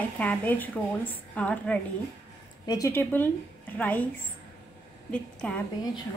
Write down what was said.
My cabbage rolls are ready. Vegetable rice with cabbage.